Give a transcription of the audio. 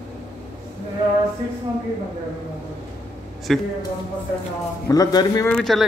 6 month की बन जाएगी। 6 मतलब गर्मी में भी चले।